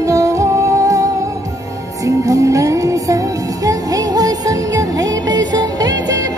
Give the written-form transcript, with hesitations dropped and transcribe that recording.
我，情同兩手，一起開心，一起悲傷，彼此。